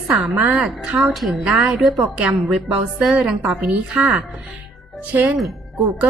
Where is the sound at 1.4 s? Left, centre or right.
Centre.